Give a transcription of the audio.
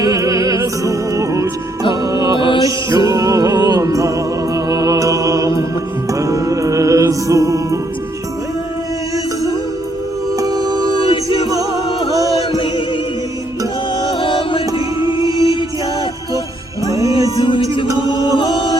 Везуть, а що нам везуть? Везуть вони нам дитятко, везуть.